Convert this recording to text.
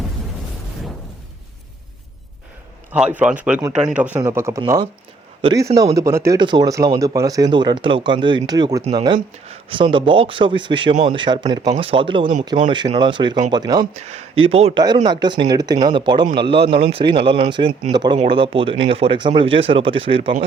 Hi friends, welcome training tops. என்ன பார்க்க போனால், ரீசெண்டாக வந்து பார்த்தா தேட்டர்ஸ் ஓனர்ஸ்லாம் வந்து பார்த்தா சேர்ந்து ஒரு இடத்துல உட்காந்து இன்டர்வியூ கொடுத்துருந்தாங்க. ஸோ அந்த பாக்ஸ் ஆஃபீஸ் விஷயமா வந்து ஷேர் பண்ணியிருப்பாங்க. ஸோ அதில் வந்து முக்கியமான விஷயம் என்னடா சொல்லியிருக்காங்க பார்த்தீங்கன்னா, இப்போது டயர் 1 ஆக்டர்ஸ் நீங்கள் எடுத்தீங்கன்னா அந்த படம் நல்லா இருந்தாலும் சரி நல்லா இருந்தாலும் சரி இந்த படம் ஓட தான் போகுது. நீங்கள் ஃபார் எக்ஸாம்பிள் விஜய் சாரை பற்றி சொல்லியிருப்பாங்க.